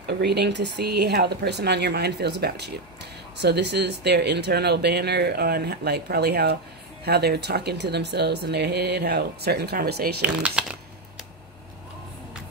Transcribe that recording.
A reading to see how the person on your mind feels about you. So this is their internal banner on like probably how they're talking to themselves in their head, how certain conversations.